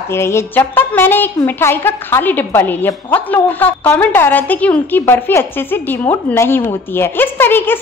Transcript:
रहिए जब तक मैंने एक मिठाई का खाली डिब्बा ले लिया। बहुत लोगों का कमेंट आ रहा था कि उनकी बर्फी अच्छे से डिमोल्ड नहीं होती है। इस तरीके।